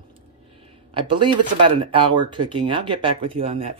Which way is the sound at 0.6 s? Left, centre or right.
Centre.